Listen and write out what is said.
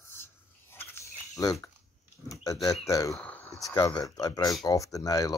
Look at that toe. It's covered. I broke off the nail.